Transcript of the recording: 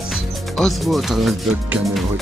Az volt a nagy bökkenő, hogy